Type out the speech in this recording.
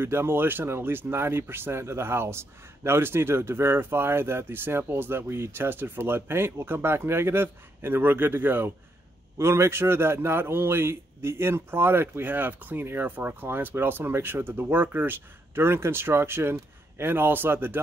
Demolition on at least 90% of the house. Now we just need to verify that the samples that we tested for lead paint will come back negative, and then we're good to go. We want to make sure that not only the end product we have clean air for our clients, but also want to make sure that the workers during construction and also at the